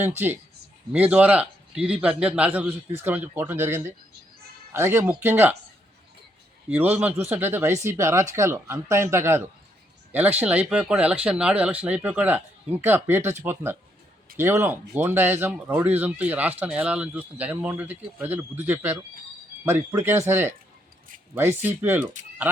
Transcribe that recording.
నుంచి మీ ద్వారా టీడీపీ అధినేత నారాయణ దృష్టికి తీసుకెళ్ళమని చెప్పి కోరటం జరిగింది. అలాగే ముఖ్యంగా ఈరోజు మనం చూసినట్లయితే వైసీపీ అరాచకాలు అంతా ఇంత కాదు. ఎలక్షన్లు అయిపోయి కూడా, ఎలక్షన్ నాడు ఎలక్షన్ అయిపోయి కూడా ఇంకా పేటచ్చిపోతున్నారు. కేవలం గోండాయిజం, రౌడీయిజంతో ఈ రాష్ట్రాన్ని ఏలాలని చూస్తున్న జగన్మోహన్ రెడ్డికి ప్రజలు బుద్ధి చెప్పారు. మరి ఇప్పటికైనా సరే వైసీపీలు.